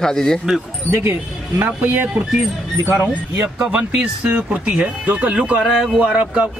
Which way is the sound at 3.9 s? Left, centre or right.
Centre.